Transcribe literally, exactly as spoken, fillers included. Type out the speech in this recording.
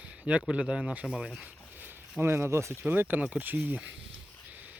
Як виглядає наша малина? Малина досить велика, на корчі її.